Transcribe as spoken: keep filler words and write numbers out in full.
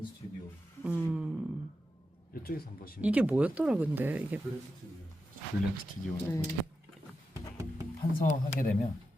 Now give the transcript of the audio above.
스튜디오. 음. 이쪽에서 한번 보시면 이게 뭐였더라, 근데 이게. 블랙 스튜디오. 블랙 스튜디오라고 네. 이제 판서하게 되면.